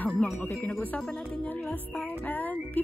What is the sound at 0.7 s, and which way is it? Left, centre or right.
Speech, centre.